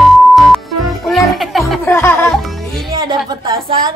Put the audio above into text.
Ular kobra. Ini ada petasan.